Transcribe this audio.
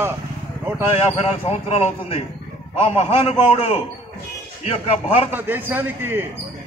154 సంవత్సరాలు అవుతుంది. ఆ మహానుభావుడు ఈ యొక్క భారతదేశానికి.